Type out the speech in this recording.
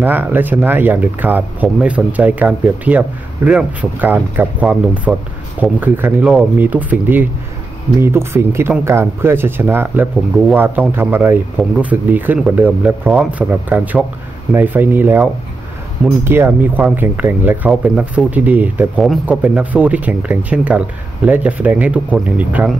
นะและชนะอย่างเด็ดขาด ผมไม่สนใจการเปรียบเทียบเรื่องประสบการณ์กับความหนุ่มสด ผมคือคาเนโลมีทุกสิ่งที่ต้องการเพื่อชัยชนะ และผมรู้ว่าต้องทำอะไร ผมรู้สึกดีขึ้นกว่าเดิม และพร้อมสำหรับการชกในไฟต์นี้แล้ว มุนเกียมีความแข็งแกร่งและเขาเป็นนักสู้ที่ดี แต่ผมก็เป็นนักสู้ที่แข็งแกร่งเช่นกัน และจะแสดงให้ทุกคนเห็นอีกครั้ง